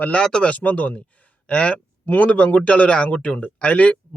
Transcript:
വല്ലാത്ത വിഷമം തോന്നി. 3 പെൺകുട്ടികൾ ഒരു ആൺകുട്ടിയുണ്ട്. അതിൽ.